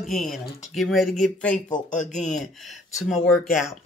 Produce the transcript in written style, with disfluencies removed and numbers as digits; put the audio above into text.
Again, I'm getting ready to get faithful again to my workout.